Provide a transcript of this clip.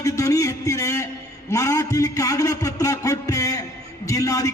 ಧ್ವನಿ ಎತ್ತಿರೆ, ಮರಾಠಿಲಿ ಕಾಗದ ಪತ್ರ ಕೊಟ್ಟರೆ ಜಿಲ್ಲಾಧಿಕಾರಿ.